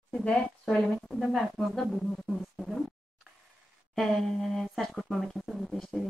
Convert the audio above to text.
Size söylemek istedim ve aklınızda bulunsun istedim. Saç kurutma makinesi düzleştirici.